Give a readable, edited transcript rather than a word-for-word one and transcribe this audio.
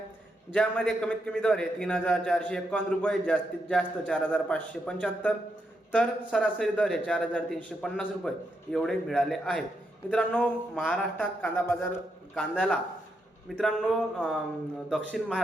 ज्यामध्ये कमीत कमी दर हे 3451 रुपये, जास्तीत जास्त 4575, तर सरासरी दर हे 4350 रुपये एवढे मिळाले आहेत. मित्रांनो, महाराष्ट्रात कांदा बाजार कांद्याला मित्रांनो दक्षिण महाराष्ट्र.